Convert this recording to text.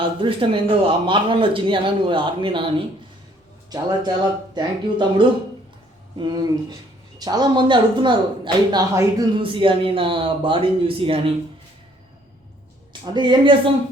అదృష్టం ఏందో ఆ మాట వచ్చింది, అన్న నువ్వు ఆర్మీనా అని. చాలా చాలా thank you తమ్ముడు. చాలామంది అడుగుతున్నారు నా హైట్ని చూసి కానీ నా బాడీని చూసి కానీ. అంటే ఏం చేస్తాం?